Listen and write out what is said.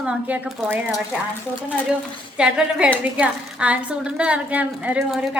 നോക്കിയൊക്കെ പോയതാണ്. പക്ഷെ ആൻസൂട്ടനൊരു ചേട്ടനെ പേടിപ്പിക്കുക. ആൻസൂട്ടന്റെ ഒരു ഒരു.